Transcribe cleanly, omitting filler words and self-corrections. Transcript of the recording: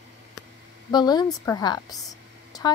Balloons, perhaps. Tie